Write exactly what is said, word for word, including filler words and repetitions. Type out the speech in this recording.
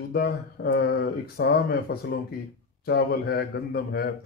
मौजूदा इकसाम है फसलों की, चावल है, गंदम है।